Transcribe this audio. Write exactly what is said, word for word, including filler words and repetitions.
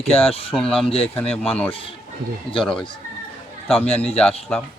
শুনলাম যে এখানে মানুষ জড়ো হয়েছে, তো আমি আর নিজে আসলাম।